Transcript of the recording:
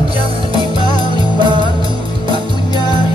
Di balik batu, batunya.